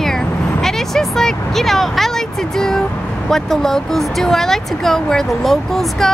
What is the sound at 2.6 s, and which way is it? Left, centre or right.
Speech, centre.